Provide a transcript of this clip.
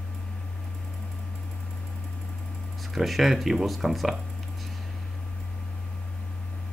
Сокращает его с конца.